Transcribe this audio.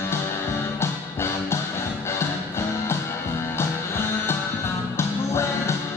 (no speech)